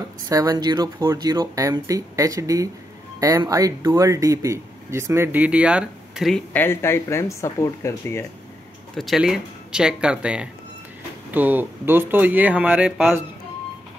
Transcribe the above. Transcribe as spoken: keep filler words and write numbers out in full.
Seven zero four zero M T H D M I dual D P, जिसमें D D R three L type RAM support करती है। तो चलिए check करते हैं। तो दोस्तों ये हमारे पास।